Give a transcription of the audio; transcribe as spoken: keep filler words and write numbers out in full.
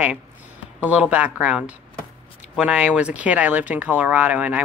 Okay, a little background. When I was a kid, I lived in Colorado, and I